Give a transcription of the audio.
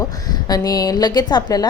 आणि लगेच आपल्याला.